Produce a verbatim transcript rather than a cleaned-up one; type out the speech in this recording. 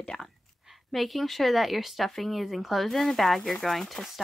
Down. Making sure that your stuffing is enclosed in the bag, you're going to stuff.